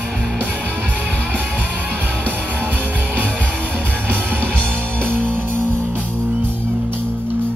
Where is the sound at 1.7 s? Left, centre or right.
Right.